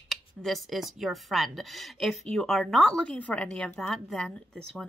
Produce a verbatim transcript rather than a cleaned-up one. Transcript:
this is your friend. If you are not looking for any of that, then this one